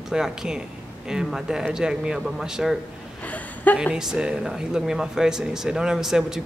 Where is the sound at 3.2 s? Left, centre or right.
Centre.